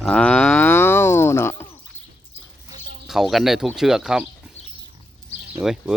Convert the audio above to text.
อ้าวเนาะ เข้ากันได้ทุกเชือกครับ เว้ย